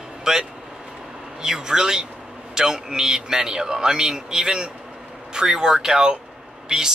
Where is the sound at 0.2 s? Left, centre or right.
Centre.